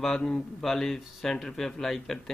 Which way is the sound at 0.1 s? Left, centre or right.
Centre.